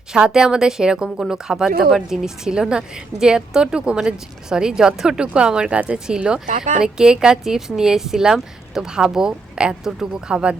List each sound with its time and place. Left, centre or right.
0.1 s speech: centre